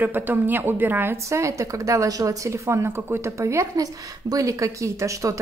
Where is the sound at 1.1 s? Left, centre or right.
Right.